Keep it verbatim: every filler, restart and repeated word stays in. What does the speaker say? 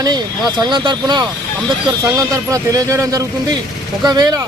అని మా సంఘం తరపున, అంబేద్కర్ సంఘం తరపున తెలియజేయడం జరుగుతుంది. ఒకవేళ.